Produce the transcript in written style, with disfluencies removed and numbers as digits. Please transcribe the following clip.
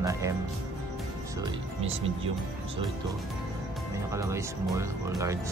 Na M. So it means medium. So ito, may nakalagay small or large.